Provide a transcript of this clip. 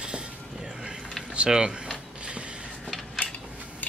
Yeah. So.